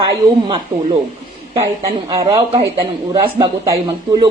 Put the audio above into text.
Tayo matulog. Kahit anong araw, kahit anong oras, bago tayo magtulog.